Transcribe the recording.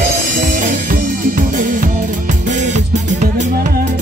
Eres conchita del mar, eres conchita del mar.